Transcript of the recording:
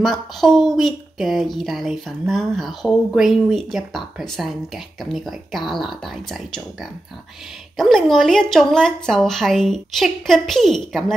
麥 whole wheat 嘅意大利粉啦嚇，whole grain wheat 100% 嘅，咁呢個係加拿大製造㗎嚇。咁另外呢一種咧就係 chickpea，咁咧。